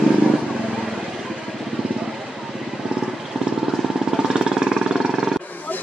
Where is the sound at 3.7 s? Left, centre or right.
Centre.